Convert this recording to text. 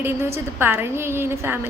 എന്ന് വെച്ചാൽ ഇത് പറഞ്ഞു കഴിഞ്ഞാൽ ഫാമിലി.